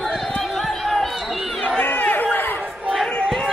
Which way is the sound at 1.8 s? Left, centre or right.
Left.